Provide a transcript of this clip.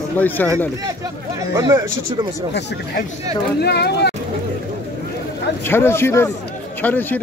الله يسهل عليك. ما شفت هذا مسرح. خاصك الحبس. شحال هادشي؟ شحال هادشي؟